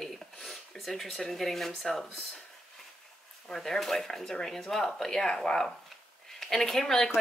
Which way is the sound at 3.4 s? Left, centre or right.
Centre.